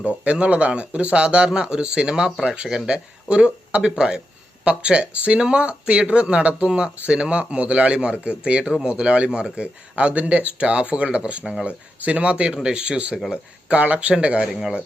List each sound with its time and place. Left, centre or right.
0.0 s speech: right
14.4 s speech: centre